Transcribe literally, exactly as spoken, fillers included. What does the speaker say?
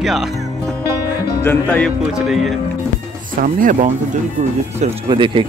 क्या? जनता ये पूछ रही है। सामने है बाउंसर जो कि गुरुजी की सुरक्षा को देखेगी।